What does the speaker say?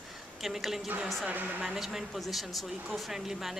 Chemical engineers are in the management position, so eco-friendly management.